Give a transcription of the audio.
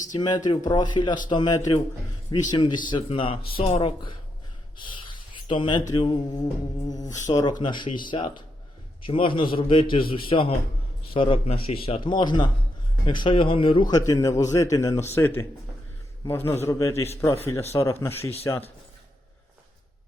200 метрів профіля, 100 метрів 80 на 40, 100 метрів 40 на 60. Чи можна зробити з усього 40 на 60? Можна. Якщо його не рухати, не возити, не носити. Можна зробити із профіля 40 на 60.